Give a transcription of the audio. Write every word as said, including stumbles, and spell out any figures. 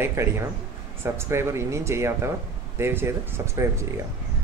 Like അടിക്കണം. Subscriber ഇനിയും ചെയ്യാത്തവർ ദയവ് ചെയ്ത് സബ്സ്ക്രൈബ് ചെയ്യുക.